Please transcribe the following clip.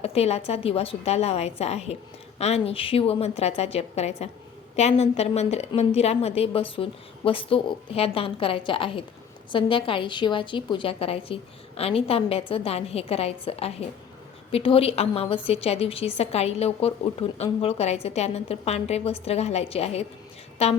तेलाचा दिवासुद्धा लावायचा आहे आणि शिवमंत्राचा जप करायचा. त्यानंतर मंदिरामध्ये बसून वस्तू ह्या दान करायच्या आहेत. संध्याकाळी शिवाची पूजा करायची आणि तांब्याचं दान हे करायचं आहे. पिठोरी अमावस्येच्या दिवशी सकाळी लवकर उठून अंघोळ करायचं. त्यानंतर पांढरे वस्त्र घालायचे आहेत.